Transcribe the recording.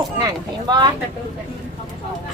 นั่นเห็นบ่